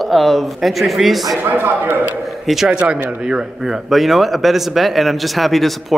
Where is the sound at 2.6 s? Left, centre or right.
Right.